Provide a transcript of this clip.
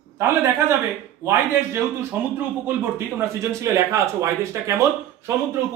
তাহলে দেখা যাবে ওয়াই দেশ যেহেতু সমুদ্র উপকূলবর্তী, তোমরা সৃজনশীলে লেখা আছে ওয়াই দেশটা কেমন, সমুদ্র।